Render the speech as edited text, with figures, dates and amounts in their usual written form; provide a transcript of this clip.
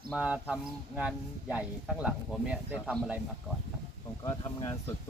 มาทำงานใหญ่ข้างหลังผมเนี่ยได้ทำอะไรมาก่อนครับ ผมก็ทำงานส่วน